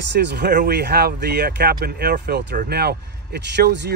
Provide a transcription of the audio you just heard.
This is where we have the cabin air filter. Now, it shows you